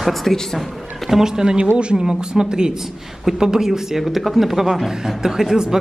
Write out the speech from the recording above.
Подстричься. Потому что я на него уже не могу смотреть. Хоть побрился. Я говорю, ты как на права? Ты ходил с